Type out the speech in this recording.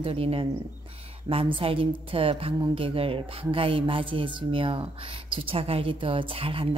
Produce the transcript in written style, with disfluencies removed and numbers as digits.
도리는 맘살림터 방문객을 반가이 맞이해주며 주차관리도 잘 한다.